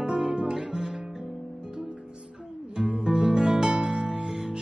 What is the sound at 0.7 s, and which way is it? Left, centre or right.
Music, centre.